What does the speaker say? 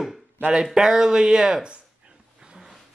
That I barely use.